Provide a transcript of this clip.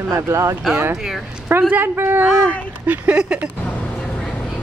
My vlog here. Oh dear. From Denver. Hi.